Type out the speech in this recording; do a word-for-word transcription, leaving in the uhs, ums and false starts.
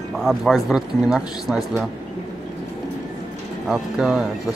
А, двайсет врътки минах, шестнайсет лева. А така е,